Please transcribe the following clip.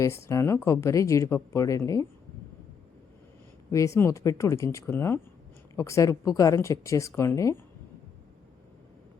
వేస్తున్నాను. కొబ్బరి జీడిపప్పు పొడి అండి. వేసి మూత పెట్టి ఉడికించుకుందాం. ఒకసారి ఉప్పు కారం చెక్ చేసుకోండి.